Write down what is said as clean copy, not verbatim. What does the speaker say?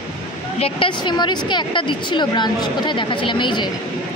Rectus ফিমোরিসকে একটা দিচ্ছিল branch, কোথায় দেখাচ্ছিলাম, এই যে।